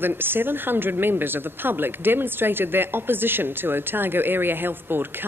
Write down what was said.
Than 700 members of the public demonstrated their opposition to Otago Area Health Board.